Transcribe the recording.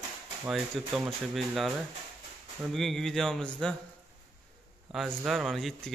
Va YouTube tomoshabinlari. Mana bugungi videomizda, azizlar, mana 7.